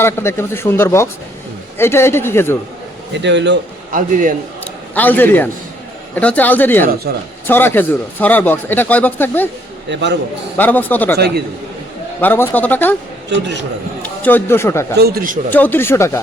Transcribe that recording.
আর একটা দেখতে পাচ্ছি সুন্দর বক্স। এটা কি খেজুর? এটা হইলো আলজেরিয়ান। আলজেরিয়ান। এটা হচ্ছে আলজেরিয়ান ছড়া। ছড়া খেজুর, ছড়ার বক্স। এটা কয় বক্স থাকবে? 12 বক্স। 12 বক্স কত টাকা? 6 কেজি। 12 বক্স কত টাকা? 3400 টাকা। 1400 টাকা। 3400 টাকা। 3400 টাকা।